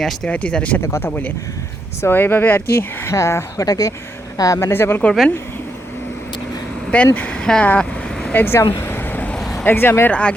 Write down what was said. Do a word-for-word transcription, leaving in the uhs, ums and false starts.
আসতে হয় টিচারের সাথে কথা বলে। সো এইভাবে আর কি আহ, ওটাকে ম্যানেজেবল করবেন। দেন এক্সাম এক্সামের আগে।